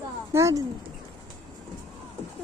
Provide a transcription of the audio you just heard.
Nerede?